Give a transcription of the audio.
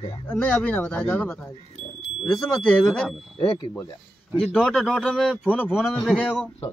नहीं अभी ना बताया, ज्यादा बताया रिश्मत है। एक ही बोले जी, डॉट डॉट में फोन फोन में बिकेगा।